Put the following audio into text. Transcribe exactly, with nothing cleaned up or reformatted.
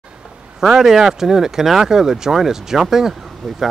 Friday afternoon at Kanaka, the joint is jumping. We've had